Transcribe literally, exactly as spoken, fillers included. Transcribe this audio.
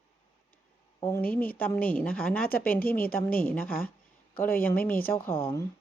องค์นี้มีตำหนินะคะ น่าจะเป็นที่มีตำหนินะคะ ก็เลยยังไม่มีเจ้าของ